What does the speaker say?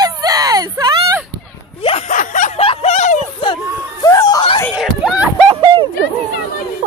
Is this, huh? Yes! Who are you guys?